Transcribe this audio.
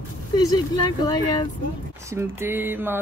Teşekkürler, kolay gelsin. Şimdi.